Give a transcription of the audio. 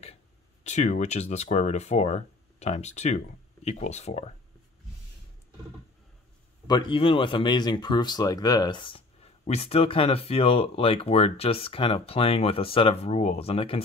2, which is the square root of 4, times 2 equals 4. But even with amazing proofs like this, we still kind of feel like we're just kind of playing with a set of rules, and it can